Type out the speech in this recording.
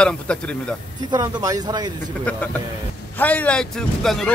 사랑 부탁드립니다. 티타남도 많이 사랑해 주시고요. 네. 하이라이트 구간으로.